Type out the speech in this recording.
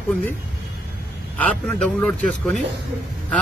ఉంది. యాప్ను డౌన్లోడ్ చేసుకొని.